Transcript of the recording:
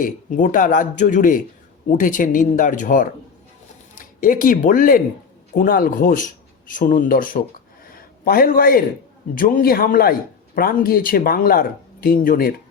গোটা রাজ্য জুড়ে উঠেছে নিন্দার ঝড়। এ কি বললেন কুণাল ঘোষ, শুনুন দর্শক। পাহেলগাঁয়ের জঙ্গি হামলায় প্রাণ গিয়েছে বাংলার তিনজনের।